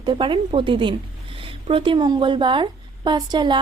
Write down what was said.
পারেন প্রতিদিন। প্রতি মঙ্গলবার 5টা।